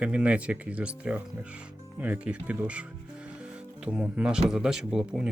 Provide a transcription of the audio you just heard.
Камінець, який застряг між, ну, який в підошві. Тому наша задача була повністю.